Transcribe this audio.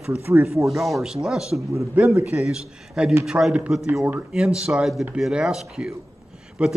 For $3 or $4 less than would have been the case had you tried to put the order inside the bid-ask queue. But